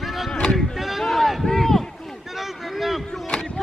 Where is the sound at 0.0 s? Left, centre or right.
Centre.